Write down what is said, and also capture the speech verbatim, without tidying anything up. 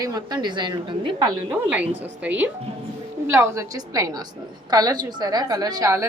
మొత్తం డిజైన్ ఉంటుంది. పళ్ళులో లైన్స్ వస్తాయి. బ్లౌజ్ వచ్చేసి ప్లెయిన్ వస్తుంది. కలర్ చూసారా? కలర్ చాలా.